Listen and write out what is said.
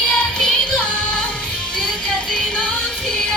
이야기도 끝까지 놓지.